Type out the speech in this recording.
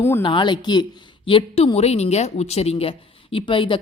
நாளைக்கு 8 முறை நீங்கள் உச்சரிங்க. இப்போ இதை